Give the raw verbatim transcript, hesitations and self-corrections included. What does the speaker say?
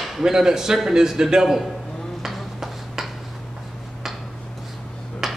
We know that serpent is the devil.